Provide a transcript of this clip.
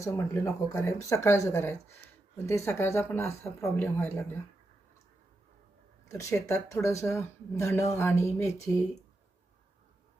म्हटलं नको करायचं, सकाळचं करायचं, पण ते सकाळचा पण असा प्रॉब्लेम व्हायला लागला. तर शेतात थोडंसं धणं आणि मेथी.